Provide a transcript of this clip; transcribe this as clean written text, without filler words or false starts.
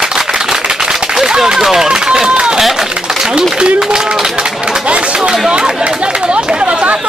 Questo è un gol. Ma lo filma! Adesso gol, già due volte.